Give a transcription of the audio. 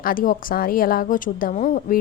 అది ఒకసారి ఎలాగో చూద్దాము.